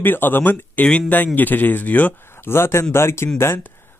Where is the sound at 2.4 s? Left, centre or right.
Left.